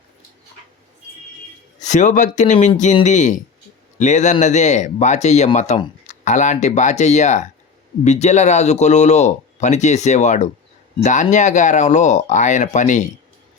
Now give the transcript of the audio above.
శివభక్తిని మించింది లేదన్నదే బాచయ్య మతం. అలాంటి బాచయ్య బిజ్జలరాజు కొలువులో పనిచేసేవాడు. ధాన్యాగారంలో ఆయన పని.